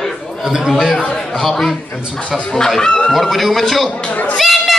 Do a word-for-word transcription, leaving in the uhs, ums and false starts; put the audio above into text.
And they can live a happy and successful life. So what do we do, Mitchell? Send